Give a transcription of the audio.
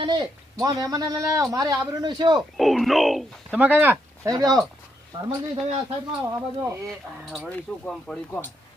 નહીં, હું મહેમાનને લઈને આવ્યો, મારે આબરૂનું શું? તમે કાકા, તમે બેહો. હરમલજી, તમે આ સાઈડમાં આવો, આ બાજુ આવો. એ વળી શું કામ પડ્યું, કોણ?